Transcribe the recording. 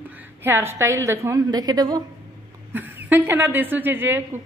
Hair style ଦେଖୁନ୍, ଦେଖିଦେବ କେନ୍ତା ଦିଶୁଛେ ଯେ।